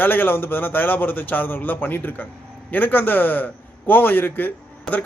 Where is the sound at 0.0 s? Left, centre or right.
Left.